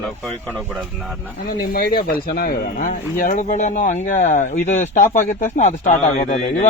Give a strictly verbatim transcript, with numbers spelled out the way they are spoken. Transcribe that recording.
ಕೊಯ್ಕೊಂಡು ಹೋಗ್ಬಿಡೋದು ನಾರನ್ನ. ಅಣ್ಣ, ನಿಮ್ಮ ಐಡಿಯಾ ಬಲ್ ಚೆನ್ನಾಗಿದೆ ಅಣ್ಣ. ಈ ಎರಡು ಬೆಳೆನೂ ಹಂಗೆ ಇದು ಸ್ಟಾಪ್ ಆಗಿದ ತಕ್ಷಣ ಅದು ಸ್ಟಾರ್ಟ್ ಆಗೋದು.